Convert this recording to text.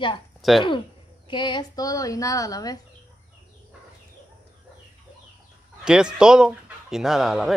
Ya. Sí. ¿Qué es todo y nada a la vez? ¿Qué es todo y nada a la vez?